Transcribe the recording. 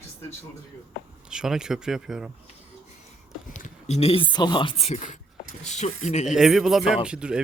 Şu ana köprü yapıyorum. İneği sal artık. Şu ineği Evi bulamıyorum sal. ki, dur.